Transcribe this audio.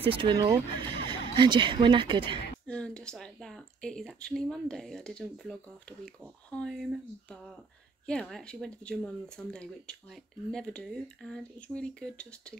Sister-in-law, and yeah, we're knackered. And just like that, it is actually Monday. I didn't vlog after we got home, but yeah, I actually went to the gym on Sunday, which I never do, and it was really good just to